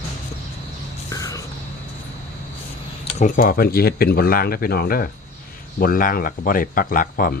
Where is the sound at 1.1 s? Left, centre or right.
Centre.